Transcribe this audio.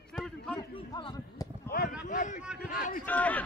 Stay with him, come.